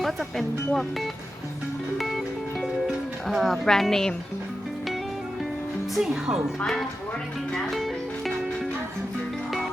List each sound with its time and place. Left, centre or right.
0.0 s speech: centre
2.0 s music: centre
5.9 s speech: centre
6.6 s speech: centre
7.5 s music: centre